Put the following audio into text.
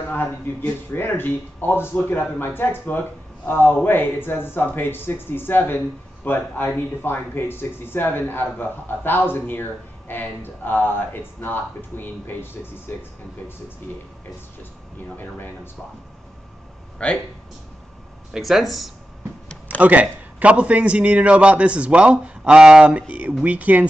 Know how to do Gibbs free energy. I'll just look it up in my textbook. Wait, it says it's on page 67, but I need to find page 67 out of 1,000 here, and it's not between page 66 and page 68. It's just, you know, in a random spot. Right? Make sense? Okay, a couple things you need to know about this as well. We can